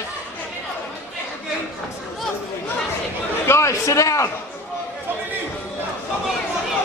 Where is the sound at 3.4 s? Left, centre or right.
Left.